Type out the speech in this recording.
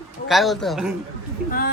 काय बोलतो?